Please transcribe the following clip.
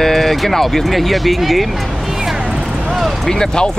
Genau, wir sind ja hier wegen der Taufe.